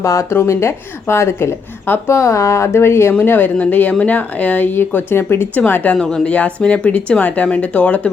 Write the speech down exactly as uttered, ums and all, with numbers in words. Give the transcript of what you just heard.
ബാത്റൂമിന്റെ വാതിക്കൽ. അപ്പോൾ അതുവഴി യമുന വരുന്നുണ്ട്. യമുന ഈ കൊച്ചിനെ പിടിച്ചു മാറ്റാൻ നോക്കുന്നുണ്ട്. യാസ്മിനെ പിടിച്ചു മാറ്റാൻ വേണ്ടി തോളത്ത്.